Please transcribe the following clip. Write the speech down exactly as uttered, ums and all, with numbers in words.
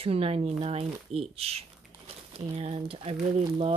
two ninety-nine each. And I really love